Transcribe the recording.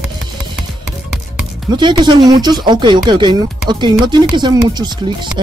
No tiene que ser muchos. Ok. No, ok, no tiene que ser muchos clics.